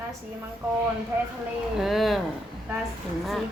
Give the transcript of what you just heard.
ราศีมังกรแพะทะเล เออ รา เก่งมาก ศี